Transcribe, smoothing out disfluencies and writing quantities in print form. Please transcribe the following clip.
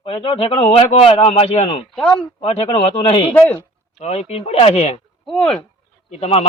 પણ જો ઠેકાણું હોય કોઈ તમારા માસીયાનું. ચમ? કોઈ ઠેકાણું હોતું નહીં. શું થયું? તો એ પીન પડ્યા છે. કોણ? એ તમારા.